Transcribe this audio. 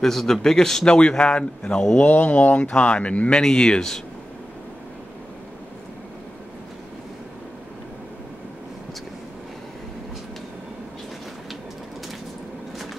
This is the biggest snow we've had in a long, long time, in many years. Let's get.